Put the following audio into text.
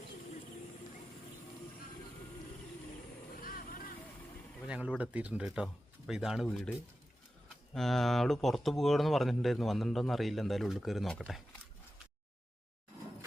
അപ്പോൾ ഞങ്ങളിവിടെ എത്തിയിട്ടുണ്ട് കേട്ടോ. അപ്പോൾ ഇതാണ് വീട്. അവൾ പുറത്ത് പോകുകയെന്ന് പറഞ്ഞിട്ടുണ്ടായിരുന്നു, വന്നിട്ടുണ്ടോയെന്ന് അറിയില്ല. എന്തായാലും ഉള്ളിൽ കയറി നോക്കട്ടെ.